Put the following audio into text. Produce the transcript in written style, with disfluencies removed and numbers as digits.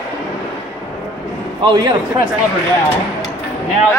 Oh, you got to press lever down. Now.